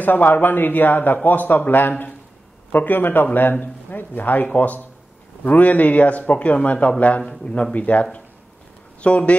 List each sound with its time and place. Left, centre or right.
0.0 s speech: left